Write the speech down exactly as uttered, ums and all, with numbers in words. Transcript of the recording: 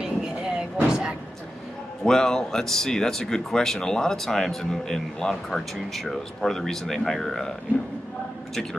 A voice actor? Well, let's see. That's a good question. A lot of times in, in a lot of cartoon shows, part of the reason they hire, uh, you know, particular